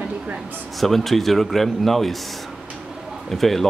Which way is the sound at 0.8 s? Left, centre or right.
Centre.